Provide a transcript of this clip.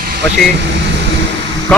પછી.